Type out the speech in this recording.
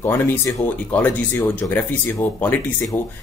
Economy से हो, ecology से हो, ज्योग्राफी से हो, पॉलिटी से हो।